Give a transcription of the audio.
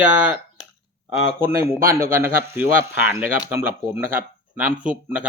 คนในหมู่บ้านเดียวกันนะครับ ถือว่าผ่านเลยครับสำหรับผมนะครับ น้ำซุปนะครั